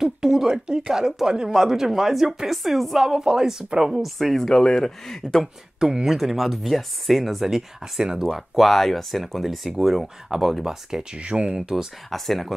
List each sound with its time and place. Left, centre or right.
0.0 s speech: centre
4.4 s speech: centre
5.8 s speech: centre
6.0 s speech: centre
10.6 s speech: centre
11.1 s speech: right
12.1 s speech: centre